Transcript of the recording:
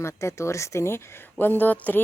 ಮತ್ತೆ ತೋರಿಸ್ತೀನಿ. ಒಂದು 3.